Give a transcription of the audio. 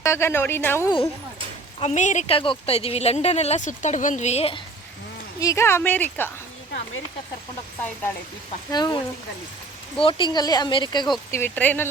ಇವಾಗ ನೋಡಿ, ನಾವು ಅಮೇರಿಕಾಗೆ ಹೋಗ್ತಾ ಇದೀವಿ. ಲಂಡನ್ ಎಲ್ಲ ಸುತ್ತಾಡ್ ಬಂದ್ವಿ, ಈಗ ಅಮೇರಿಕಾ. ಈಗ ಅಮೇರಿಕಾ ಕರ್ಕೊಂಡು ಹೋಗ್ತಾ ಇದ್ದಾಳೆ ದೀಪ. ಬೋಟಿಂಗಲ್ಲಿ ಅಮೇರಿಕಾಗೆ ಹೋಗ್ತೀವಿ, ಟ್ರೈನಲ್ಲಿ.